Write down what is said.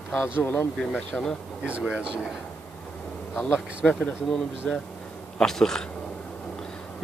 Tacı olan bir məkana iz qoyacağıq. Allah qismət eləsin onu bizə. Artıq.